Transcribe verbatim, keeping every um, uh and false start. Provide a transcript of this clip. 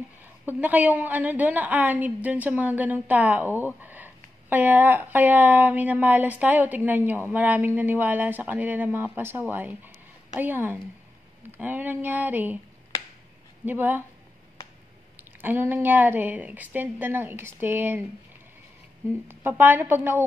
Huwag na kayong ano doon, naanib doon sa mga ganong tao. Kaya, kaya minamalas tayo, tignan nyo, maraming naniwala sa kanila ng mga pasaway. Ayan. Ano nangyari? Di ba? Ano nangyari? Extend na ng extend. Paano pag